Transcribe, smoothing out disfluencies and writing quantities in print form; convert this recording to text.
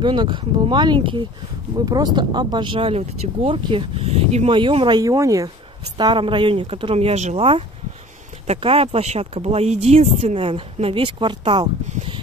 Ребенок был маленький, мы просто обожали вот эти горки. И в моем районе, в старом районе, в котором я жила, такая площадка была единственная на весь квартал.